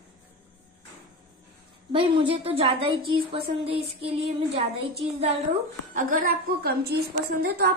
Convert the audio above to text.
भाई मुझे तो ज़्यादा ही चीज़ पसंद है, इसके लिए मैं ज़्यादा ही चीज़ डाल रहा हूँ। अगर आपको कम चीज़ पसंद है तो आप